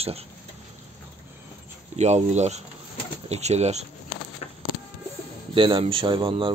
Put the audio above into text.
Yavrular, ekeler, denenmiş hayvanlar.